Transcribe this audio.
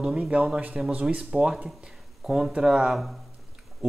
Domingão nós temos o Sport contra